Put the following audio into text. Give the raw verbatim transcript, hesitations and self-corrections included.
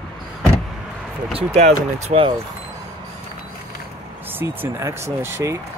For two thousand twelve, seats in excellent shape.